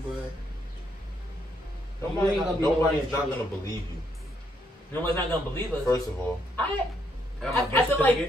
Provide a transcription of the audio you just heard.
Bruh. Nobody's not gonna believe you. Nobody's not gonna believe us. First of all, I feel like.